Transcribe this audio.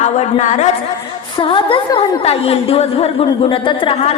आवडणारच. सहजच म्हणता येईल, दिवसभर गुणगुणतच राहाल.